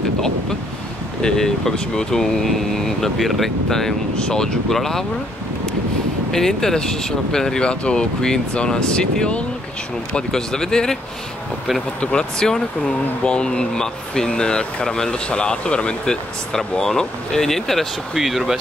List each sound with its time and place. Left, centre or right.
1.2 s speech: centre
6.3 s speech: centre
12.0 s speech: centre